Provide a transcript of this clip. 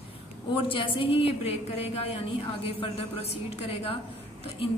और जैसे ही ये ब्रेक करेगा, यानी आगे फर्दर प्रोसीड करेगा, तो इन।